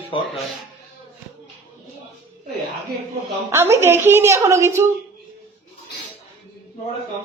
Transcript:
আমি দেখিনি এখনো কিছু।